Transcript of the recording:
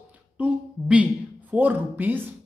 To B 4 rupees.